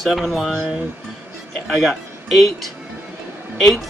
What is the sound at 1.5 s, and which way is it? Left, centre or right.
Speech, centre.